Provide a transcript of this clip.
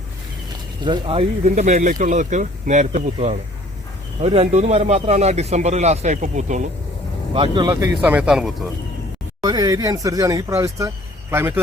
ഇത് ഇതിന്റെ മേളിലേക്കുള്ളതൊക്കെ നേരത്തെ പൂത്തതാണ്. ഒരു 2-3 മരം മാത്രമാണ് ആ ഡിസംബർ ലാസ്റ്റ് ആയിപ്പോൾ പൂത്തുള്ളൂ. ബാക്കിയുള്ളതൊക്കെ ഈ സമയത്താണ് പൂത്തത്. ഒരു ഏരിയ അനുസരിച്ചാണ് ഈ പ്രാവശ്യത്തെ ക്ലൈമറ്റ്.